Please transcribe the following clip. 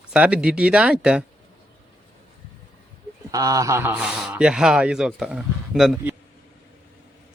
ಸಾರಿ ದಿಟಿ ಇದಾಯ್ತಾ? ಯಾ, ಈ ಸ್ವಲ್ಪ.